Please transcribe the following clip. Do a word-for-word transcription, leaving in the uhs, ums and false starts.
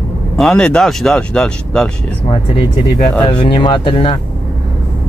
А, не, дальше, дальше, дальше, дальше. Смотрите, ребята, Дальше. Внимательно.